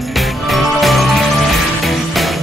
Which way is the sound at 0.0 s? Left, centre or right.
Centre.